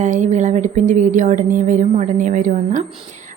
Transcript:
ഈ വിളവെടുപ്പിന്റെ വീഡിയോ ഉടനെ വരും, ഉടനെ വരുമെന്ന്.